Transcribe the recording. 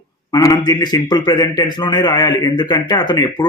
మనం దీన్ని simple present టెన్స్లోనే రాయాలి, ఎందుకంటే అతను ఎప్పుడు.